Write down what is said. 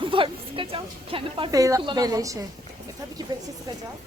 Parfüm sıkacağım. Kendi parfümümü kullanamam. Beleşe. E, tabii ki beleşe sıkacağım.